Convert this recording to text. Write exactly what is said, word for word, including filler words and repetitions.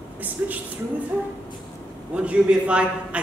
Is Mitch through with her? Won't you be if I... I